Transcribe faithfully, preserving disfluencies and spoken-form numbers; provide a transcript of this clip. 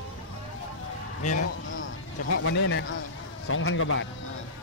นี่นะ เฉพาะวันนี้นะ สองพันกว่าบาท